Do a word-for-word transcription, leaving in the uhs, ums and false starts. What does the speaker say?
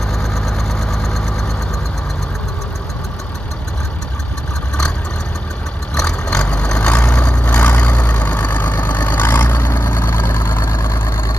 (no speech)